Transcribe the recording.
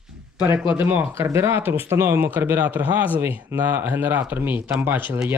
Перекладемо карбюратор, установимо карбюратор газовий на генератор мій. Там бачили, я.